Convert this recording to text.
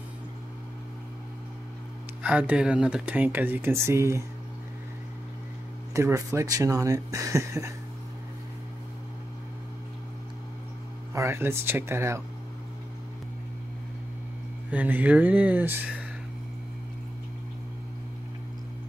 I did another tank, as you can see the reflection on it. Alright, let's check that out. And here it is.